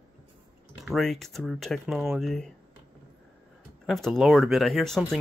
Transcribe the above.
Breakthrough technology. I have to lower it a bit. I hear something